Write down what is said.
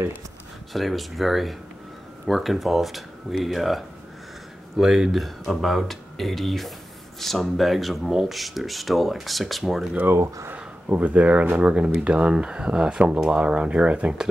Today was very work involved. We laid about 80 some bags of mulch. There's still like 6 more to go over there, and then we're going to be done. I filmed a lot around here, I think, today.